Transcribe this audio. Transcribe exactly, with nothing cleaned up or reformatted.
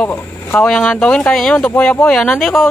Kau yang ngantongin kayaknya untuk poya-poya. Nanti kau.